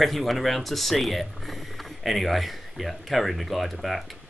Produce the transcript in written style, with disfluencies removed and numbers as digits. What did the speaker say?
Anyone around to see it. Anyway, yeah, carrying the glider back.